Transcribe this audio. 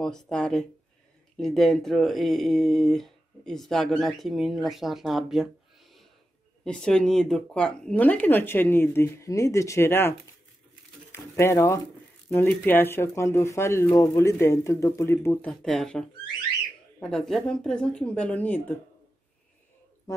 Stare lì dentro e svaga un attimino la sua rabbia. Il suo nido qua. Non è che non c'è nidi, nidi c'era, però non gli piace quando fa l'uovo lì dentro, dopo li butta a terra. Guardate, gli abbiamo preso anche un bello nido.